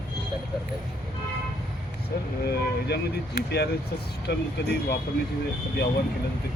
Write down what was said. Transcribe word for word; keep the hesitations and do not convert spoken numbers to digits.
ठिकाणी करता येऊ शकेल. सर, अ, ह्याच्यामध्ये G P R एसचं सिस्टम कधी वापरण्याची कधी आव्हान केलं जाते?